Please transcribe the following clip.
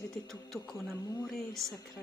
Avete tutto con amore e sacralità.